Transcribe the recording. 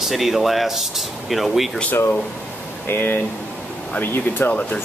City the last, you know, week or so, and I mean, you can tell that there's